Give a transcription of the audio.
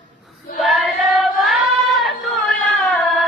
صلوات.